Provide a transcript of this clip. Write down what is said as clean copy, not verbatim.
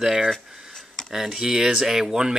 There, and he is a one.